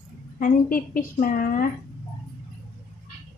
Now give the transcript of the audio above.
Hanin pipis, Ma.